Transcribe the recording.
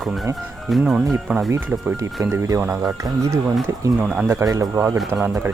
இன்னொன்று இப்போ நான் வீட்டில் போயிட்டு இப்போ இந்த வீடியோவை நான் காட்டுறேன். இது வந்து இன்னொன்று அந்த கடையில் vlog எடுத்தாலும் அந்த கடை.